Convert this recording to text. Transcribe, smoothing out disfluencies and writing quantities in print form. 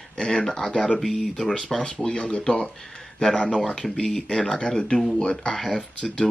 And I gotta be the responsible young adult that I know I can be, and I gotta do what I have to do.